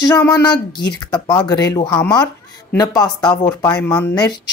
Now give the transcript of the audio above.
Ժամանակ գիրք տպագրելու համար նպաստավոր պայմաններ։